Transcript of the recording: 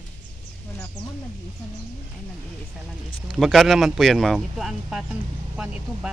Wala po, ma'am, nag-iisa lang yun. Ay, nag-iisa lang ito. Magkano naman po yan, ma'am? Ito ang patang kwan ito.